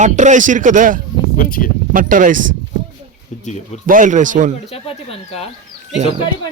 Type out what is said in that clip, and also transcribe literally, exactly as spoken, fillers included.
ಮಟ್ಟ ರೈಸ್ ಇರ್ಕದ? ಬೊಚ್ಚಿಗೆ. ಮಟ್ಟ rice. ಹೆಜ್ಜಿಗೆ. Boil rice own. Chapati ಬನ್ಕ.